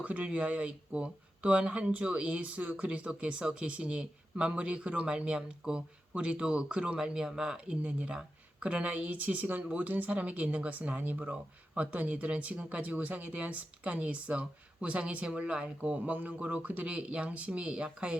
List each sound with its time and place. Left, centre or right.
0.0 s speech: right
7.8 s speech: right